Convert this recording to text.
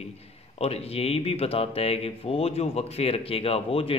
और यही भी बताता है कि वो जो वक्फे रखेगा, वो जो।